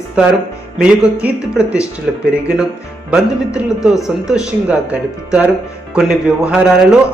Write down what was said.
మీ యొక్క కీర్తి ప్రతిష్టలు పెరిగిన. బంధుమిత్రులతో సంతోషంగా గడుపుతారు. కొన్ని వ్యవహారాలలో